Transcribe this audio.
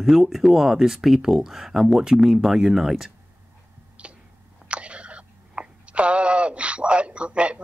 Who are these people, and what do you mean by unite?